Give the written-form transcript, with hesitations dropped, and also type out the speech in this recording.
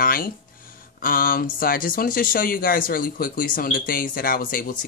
9th. So I just wanted to show you guys really quickly some of the things that I was able to